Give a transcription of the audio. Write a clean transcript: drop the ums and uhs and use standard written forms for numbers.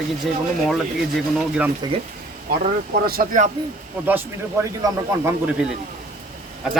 যে কোনো মহল্লা থেকে, যে কোনো গ্রাম থেকে অর্ডার করার সাথে আপনি 10 মিনিটের পরেই কিন্তু আমরা কনফার্ম করে ফেলে দিই। আর।